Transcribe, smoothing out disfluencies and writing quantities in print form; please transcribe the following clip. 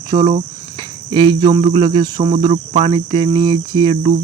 চলো এই জম্বিগুলোকে সমুদ্র পানিতে নিয়ে যেয়ে ডুব।